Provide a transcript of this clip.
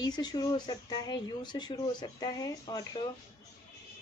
से शुरू हो सकता है, यू से शुरू हो सकता है और।